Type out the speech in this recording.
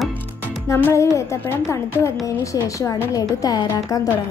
നമ്മൾ ഈ ഏത്തപ്പഴം തണുത്ത് വന്നതിന് ശേഷമാണ് ലഡു തയ്യാറാക്കാൻ തുടങ്ങുന്നത്.